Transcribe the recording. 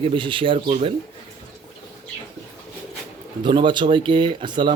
বেশি শেয়ার করবেন। ধন্যবাদ সবাইকে। আসসালাম।